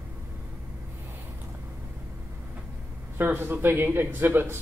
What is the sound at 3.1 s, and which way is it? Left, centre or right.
Speech, right.